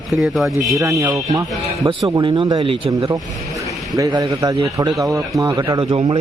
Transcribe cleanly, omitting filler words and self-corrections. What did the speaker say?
કરીએ તો આજે જીરાની આવકમાં 200 ગુણી નોંધાયેલી છે મિત્રો. ગઈકાલે કરતાં આજે થોડીક આવકમાં ઘટાડો જોવા મળે.